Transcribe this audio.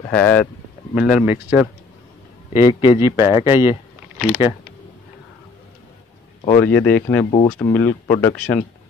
है Miller mixture, 1 kg pack है ये, ठीक है। और ये देख लें boost milk production.